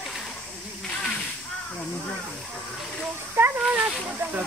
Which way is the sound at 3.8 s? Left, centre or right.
Right.